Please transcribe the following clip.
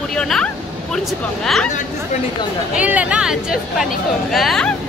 புரியும்னா புரிஞ்சுக்கோங்க, இல்லைன்னா அட்ஜஸ்ட் பண்ணிக்கோங்க.